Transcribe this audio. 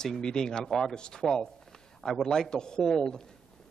Meeting on August 12th. I would like to hold